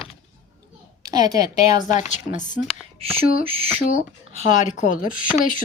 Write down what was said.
Evet, beyazlar çıkmasın. Şu, şu harika olur. Şu ve şu.